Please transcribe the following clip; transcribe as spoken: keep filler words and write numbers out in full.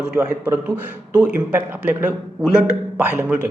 Positive आहेत, परंतु तो इम्पॅक्ट आपल्याकडे उलट पाहायला मिळतो आहे.